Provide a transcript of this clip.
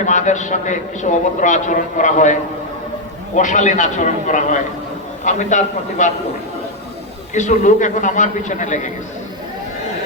মাদের সাথে কিছু অভদ্র আচরণ করা হয়, অশালীন আচরণ করা হয়, আমি তার প্রতিবাদ করি। কিছু লোক এখন আমার পিছনে লেগে গেছে।